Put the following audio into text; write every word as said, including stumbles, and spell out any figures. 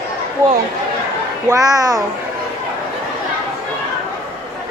Whoa. Wow.